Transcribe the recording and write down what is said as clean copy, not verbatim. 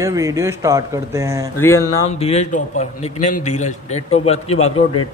ये video start करते हैं। रियल नाम Dheeraj Dhoopar, nickname Dheeraj. Date of birth की बात करो, डेट।